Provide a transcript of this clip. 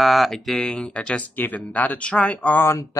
I think I just gave another try on.